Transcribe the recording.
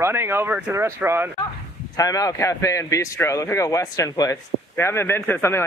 Running over to the restaurant, Time Out Cafe and Bistro. Looks like a Western place. We haven't been to something like